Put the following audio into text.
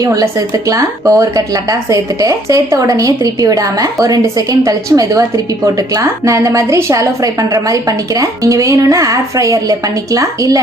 உள்ள சேர்த்துக்கலாம். ஒவ்வொரு கட்லட்டா சேர்த்துட்டு சேர்த்த உடனே திருப்பி விடாம ஒரு 2 செகண்ட் கழிச்சு மெதுவா திருப்பி போட்டுக்கலாம். நான் இந்த மாதிரி ஷாலோ ஃப்ரை பண்ற மாதிரி பண்ணிக்கிறேன். நீங்க வேணும்னா ஏர் ஃப்ரையர்ல பண்ணிக்கலாம், இல்ல.